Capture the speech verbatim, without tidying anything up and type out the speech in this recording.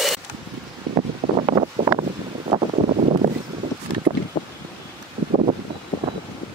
(no speech)